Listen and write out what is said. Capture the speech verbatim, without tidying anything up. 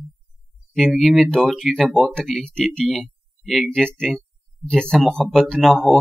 ज़िंदगी में दो चीज़ें बहुत तकलीफ देती हैं, एक जिससे जिससे मोहब्बत ना हो।